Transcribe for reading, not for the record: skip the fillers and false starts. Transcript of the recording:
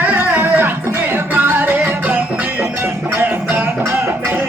அங்கே பாரு. தன்னே நன்னே தானே.